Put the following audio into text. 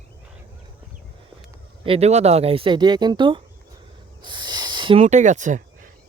এদিকেও দেওয়া গাইছে, এদিকে কিন্তু সিমুটে গেছে।